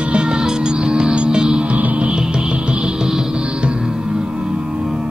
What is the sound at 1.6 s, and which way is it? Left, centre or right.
Music, right.